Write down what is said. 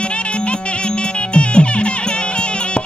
(no speech)